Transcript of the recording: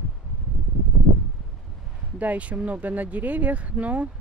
Да, еще много на деревьях, но